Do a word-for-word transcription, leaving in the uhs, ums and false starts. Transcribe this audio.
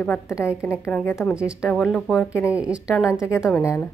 Birthday hike ನೆಕ್ಕ್ ಗೆತೊಂಬುಜಿ ಇಷ್ಟ ಒಲ್ಲು ಪೋಕಿನ ಇಷ್ಟ ಅಂಚ ಗೆತೊಂಬಿನ ಯಾನ್.